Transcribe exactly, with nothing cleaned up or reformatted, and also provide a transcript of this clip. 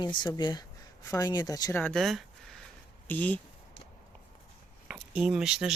Sobie fajnie dać radę i, i myślę, że